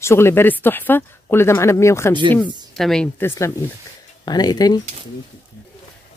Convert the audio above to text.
شغل بارز تحفة. كل ده معانا ب 150. تمام، تسلم إيدك. معانا إيه تاني؟